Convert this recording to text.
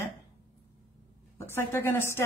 Looks like they're gonna stay.